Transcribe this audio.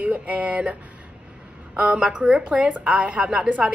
And my career plans, I have not decided.